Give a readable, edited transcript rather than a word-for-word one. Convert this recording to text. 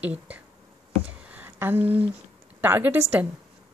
8 and target is 10.